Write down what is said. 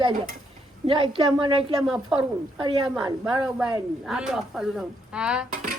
ત્યાં એટલામાં ને એટલામાં ફરવું, ફરિયામાં બારોબાર આટો ફરવું. હા.